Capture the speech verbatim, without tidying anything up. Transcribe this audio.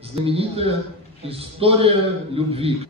Знаменитая история любви.